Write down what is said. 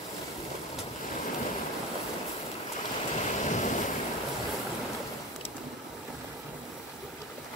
(no speech)